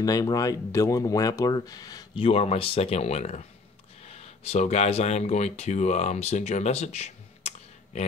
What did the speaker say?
Name right, Dylan Wampler, you are my second winner. So guys, I am going to send you a message.